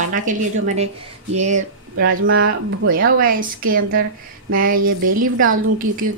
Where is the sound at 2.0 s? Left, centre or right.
Right.